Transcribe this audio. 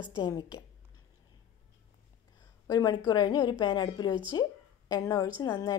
Rest ചെയ്യാൻ വെക്കാം. ഒരു മണിക്കൂർ കഴിഞ്ഞ് ഒരു പാൻ അടുപ്പിൽ വെച്ച് എണ്ണ ഒഴിച്ച് നന്നായിട്ട്.